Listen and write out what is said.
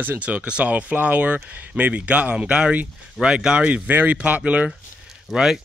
Into cassava flour, maybe gari, right? Gari, very popular, right?